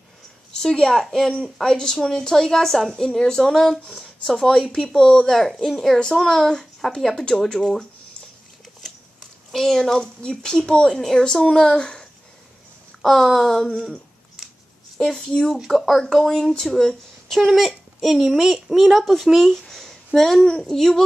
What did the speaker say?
So yeah, and I just wanted to tell you guys I'm in Arizona. So for all you people that are in Arizona, happy, happy Jojo. And all you people in Arizona, if you are going to a tournament and you meet up with me, then you will.